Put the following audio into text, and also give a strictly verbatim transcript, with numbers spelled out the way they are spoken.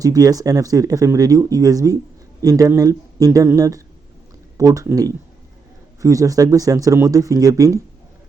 G P S, N F C, F M radio, U S B, internal internet port নেই। Features থাকবে সেন্সরের মধ্যে fingerprint.